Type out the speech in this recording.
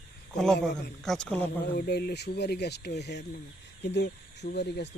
কলা বাগান, কাঁচকলা বাগান। ওইটা হইলো সুপারি গাছটা হ্যাঁ নামে, কিন্তু সুপারি গাছ।